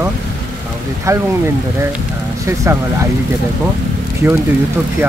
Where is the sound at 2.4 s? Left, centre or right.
Centre.